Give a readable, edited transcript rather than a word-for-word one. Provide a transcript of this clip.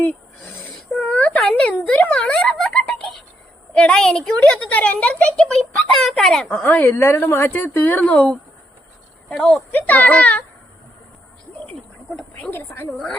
ആ, തന്നെ എന്തൊരു മണ റബ്ബർ കട്ടക്ക്. എടാ, എനിക്ക് കൂടി ഒത്തി തരാം. എന്റെ അടുത്തേക്ക് ഇപ്പൊ തരാം. ആ, എല്ലാരോടും മാറ്റി തീർന്നു പോവും. എടാ, ഒത്തിത്താടാ. കൊണ്ട് ഭയങ്കര സാധനം.